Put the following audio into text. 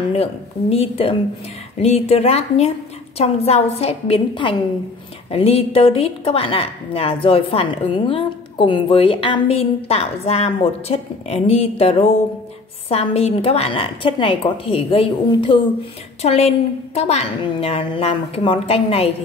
Lượng nitrat nhé trong rau sẽ biến thành nitrit các bạn ạ. Rồi phản ứng cùng với amin tạo ra một chất nitrosamin các bạn ạ. Chất này có thể gây ung thư. Cho nên các bạn làm cái món canh này thì.